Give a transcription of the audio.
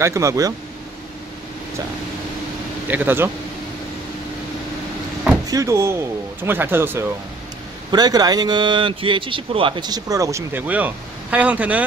깔끔하고요. 자, 깨끗하죠? 휠도 정말 잘 타졌어요. 브레이크 라이닝은 뒤에 70%, 앞에 70%라고 보시면 되고요. 타이어 상태는